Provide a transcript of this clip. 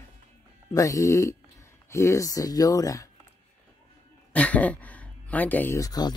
But he is a Yoda. My day he was called.